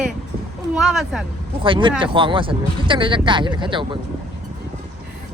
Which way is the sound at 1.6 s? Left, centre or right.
Centre.